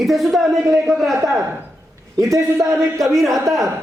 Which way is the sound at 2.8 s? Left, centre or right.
Centre.